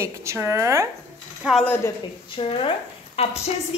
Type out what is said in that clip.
Picture, color the picture a přes.